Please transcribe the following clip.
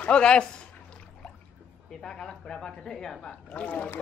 Halo guys. Kita kalah berapa detik ya, Pak?